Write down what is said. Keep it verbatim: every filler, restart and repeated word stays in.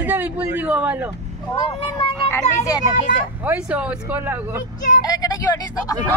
विपुल जी वो वालो। आर्मी से है से। ओए सो उसको लागो। अरे कटे क्यों अटीस तो।